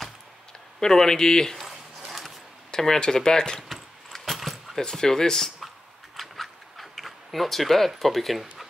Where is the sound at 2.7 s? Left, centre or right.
Centre.